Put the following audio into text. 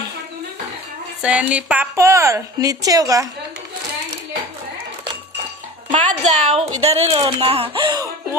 सैनी पापड़ नीचे होगा, मत जाओ, इधर ही रहो ना।